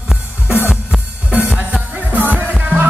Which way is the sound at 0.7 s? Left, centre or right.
Centre.